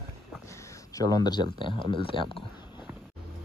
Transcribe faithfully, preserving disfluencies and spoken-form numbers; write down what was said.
चलो अंदर चलते हैं और मिलते हैं आपको।